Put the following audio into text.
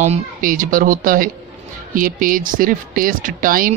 Page पर होता है। ये पेज सिर्फ टेस्ट टाइम।